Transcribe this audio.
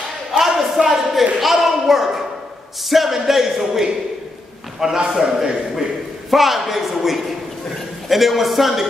I decided this. I don't work 7 days a week. Or not 7 days a week. 5 days a week. And then when Sunday